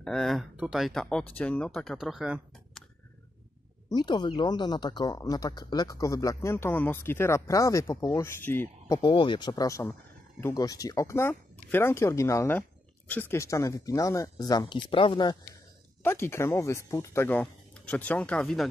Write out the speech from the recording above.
Tutaj ta odcień, no taka trochę... Mi to wygląda na tak lekko wyblakniętą moskitera prawie po połowie, przepraszam, długości okna. Firanki oryginalne, wszystkie ściany wypinane, zamki sprawne. Taki kremowy spód tego przedsionka. Widać,